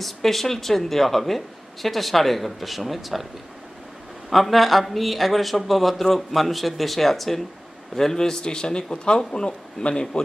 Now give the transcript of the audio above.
Special train দেওয়া হবে, সেটা 11:30টার সময় ছাড়বে। আপনি একবারে সভ্যভদ্র মানুষের দেশে আছেন, রেলওয়ে স্টেশনে কোথাও কোনো মানে।